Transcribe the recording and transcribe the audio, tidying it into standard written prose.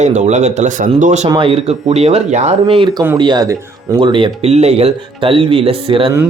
இந்த உலகத்தில் சந்தோஷமாக இருக்கக்கூடியவர் யாருமே இருக்க முடியாது. உங்களுடைய பிள்ளைகள் கல்வியில் சிறந்து